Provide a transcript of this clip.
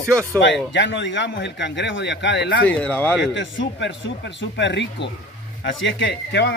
Vaya, ya no digamos el cangrejo de acá del lago. Sí, de la Val. Esto es súper, súper, súper rico. Así es que, ¿qué van